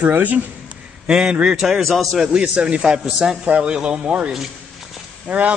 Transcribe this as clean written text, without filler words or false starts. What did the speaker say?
Corrosion. And rear tire is also at least 75%, probably a little more even. Around.